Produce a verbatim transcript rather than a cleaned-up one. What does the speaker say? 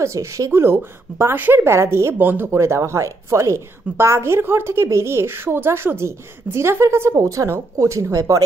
রয়েছে সেগুলো বাঁশের বেড়া দিয়ে বন্ধ করে দেওয়া হয়। ফলে বাঘের ঘর থেকে বেরিয়ে সোজাসুজি জিরাফের কাছে পৌঁছানো কঠিন হয়ে পড়ে।